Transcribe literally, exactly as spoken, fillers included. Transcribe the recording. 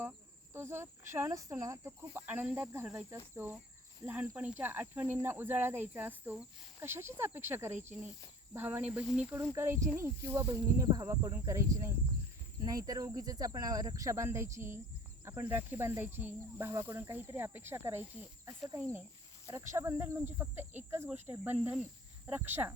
तो जो क्षण असतो ना, तो खूप आनंदात घालवायचा असतो. लहानपणीच्या आठवणींना उजाळा द्यायचा असतो. कशाचीच अपेक्षा करायची नाही, भावाने बहिणीकडून करायची नाही किंवा बहिणीने भावाकडून करायची नाही. नाहीतर उगीचच आपण रक्षा बांधायची, आपण राखी बांधायची, भावाकडून काहीतरी अपेक्षा करायची, असं काही नाही. रक्षाबंधन म्हणजे फक्त एकच गोष्ट आहे, बंधन, रक्षा.